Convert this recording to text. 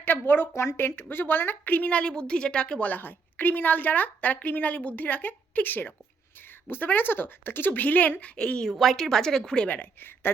একটা বড় কন্টেন্ট, বুঝে বলে না, ক্রিমিনালি বুদ্ধি যেটাকে বলা হয়, ক্রিমিনাল যারা তারা ক্রিমিনালি বুদ্ধি রাখে, ঠিক সেরকম। বুঝতে পেরেছো তো? তো কিছু ভিলেন এই ওয়াইটির বাজারে ঘুরে বেড়ায়। তা।